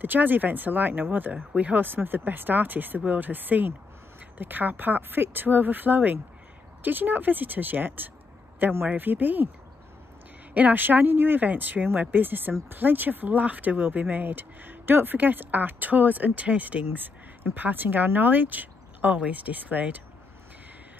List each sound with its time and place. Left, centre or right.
0.0 s speech: right
10.5 s speech: right